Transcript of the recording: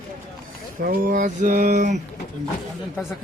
भाऊ आज अजून तसं.